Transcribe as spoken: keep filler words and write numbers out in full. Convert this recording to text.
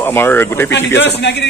আমাৰ গোটেই পৃথিৱী আছে।